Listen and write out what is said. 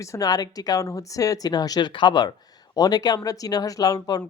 পিছনে আরেকটি কারণ হচ্ছে চীনা হাঁসের খাবার। অনেকে আমরা চীনা হাঁস লালন পালন।